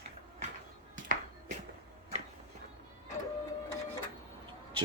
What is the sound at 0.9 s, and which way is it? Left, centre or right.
Music, right.